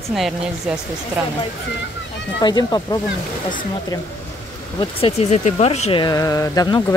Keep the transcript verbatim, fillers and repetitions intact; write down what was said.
Наверное, нельзя с той стороны. Ну, пойдем попробуем, посмотрим. Вот, кстати, из этой баржи давно говорят.